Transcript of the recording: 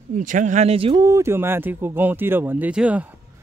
छ्याङ खाने चाहिँ ऊ त्यो माथिको गाउँतिर भन्दै थियो।